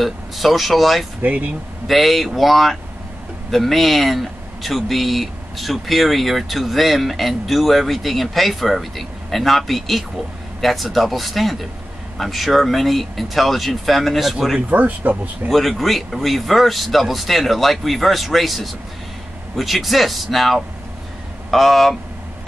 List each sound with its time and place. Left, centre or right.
0.0 s speech: centre
1.2 s speech: right
1.9 s speech: centre
14.7 s speech: right
15.4 s speech: centre